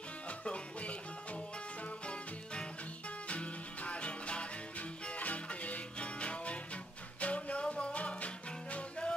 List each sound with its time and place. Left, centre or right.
0.3 s music: left